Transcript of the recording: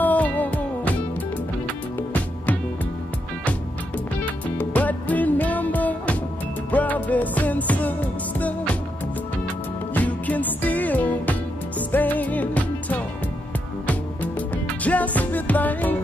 But remember, brothers and sisters, you can still stand tall. Just be thankful.